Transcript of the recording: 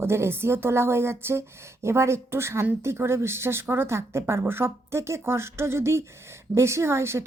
ওদের এসিও তোলা হয়ে যাচ্ছে। এবার একটু শান্তি করে বিশ্বাস করো থাকতে পারবো। সব থেকে কষ্ট যদি বেশি হয় সেটা।